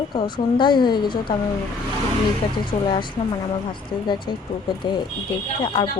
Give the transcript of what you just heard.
তো সন্ধ্যাই হয়ে গেছে, তো আমি টুকলির কাছে চলে আসলাম, মানে আমার ভাস্তির কাছে একটু ওকে দেখতে। আর।